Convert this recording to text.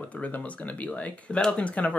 What the rhythm was going to be like. The battle theme's kind of